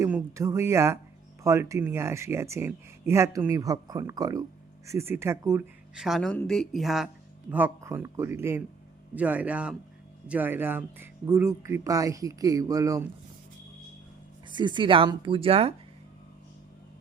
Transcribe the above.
মুগ্ধ হইয়া ফলটি নিয়ে আসিয়াছেন, ইহা তুমি ভক্ষণ করো। শ্রী শ্রী ঠাকুর সানন্দে ইহা ভক্ষণ করিলেন। জয় রাম, জয় রাম। গুরু কৃপায় হি কেবলম। শ্রী শ্রী রাম পূজা।